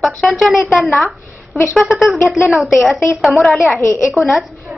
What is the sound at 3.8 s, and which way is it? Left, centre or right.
Speech, left.